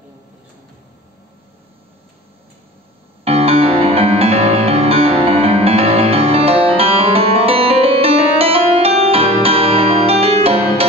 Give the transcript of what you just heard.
(no speech)